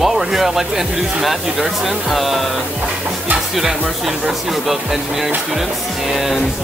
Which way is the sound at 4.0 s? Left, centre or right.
Centre.